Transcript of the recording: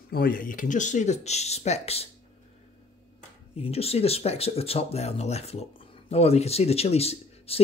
Oh yeah, you can just see the specks. You can just see the specks at the top there on the left, look. Oh, you can see the chili.